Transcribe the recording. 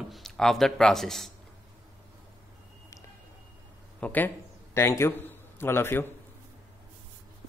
of that process. Okay, thank you all of you.